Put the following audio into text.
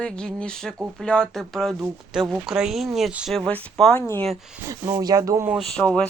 Вигідніше купляти продукти в Україні чи в Іспанії? Ну, я думаю, що в